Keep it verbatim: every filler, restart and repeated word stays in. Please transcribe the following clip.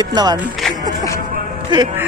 Naman.